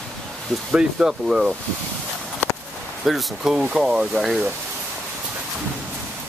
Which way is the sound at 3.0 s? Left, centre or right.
Centre.